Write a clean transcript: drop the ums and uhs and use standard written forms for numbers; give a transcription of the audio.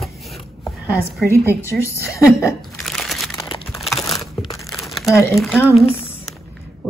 Has pretty pictures. But it comes